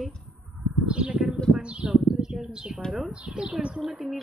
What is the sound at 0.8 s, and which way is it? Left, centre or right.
Speech, right.